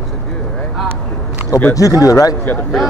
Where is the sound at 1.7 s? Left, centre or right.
Left.